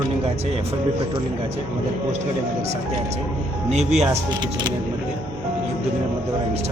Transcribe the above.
Patrolling আছে, FRB patrolling আছে, আমাদের কোস্টগার্ড আমাদের সাথে আছে, নেভি আসবে কিছুদিনের মধ্যে, এক দুদিনের মধ্যে ওরা।